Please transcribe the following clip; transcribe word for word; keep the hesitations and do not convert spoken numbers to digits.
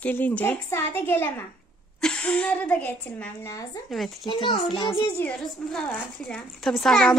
Gelince. Tek saate gelemem. Bunları da getirmem lazım. Evet, E ne oluyor? getirmesi lazım. Geziyoruz falan filan. Tabii Sahra.